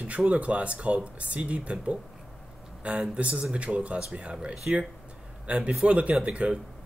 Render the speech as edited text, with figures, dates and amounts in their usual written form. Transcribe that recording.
Controller class called CDPimple, and this is a controller class we have right here. And before looking at the code,